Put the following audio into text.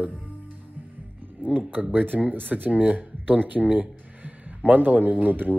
Ну, как бы с этими тонкими мандалами внутренними.